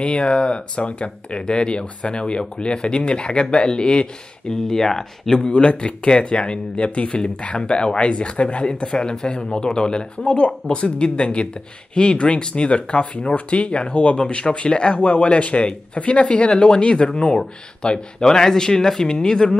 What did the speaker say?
سواء كانت إعدادي أو ثانوي أو كليه، فدي من الحاجات بقى اللي إيه اللي بيقولها تريكات، يعني اللي بتيجي في الامتحان بقى وعايز يختبر هل انت فعلا فاهم الموضوع ده ولا لا. فالموضوع بسيط جدا جدا. He drinks neither coffee nor tea، يعني هو ما بيشربش لا قهوة ولا شاي، ففي نفي هنا اللي هو neither nor. طيب لو أنا عايز اشيل النفي من neither.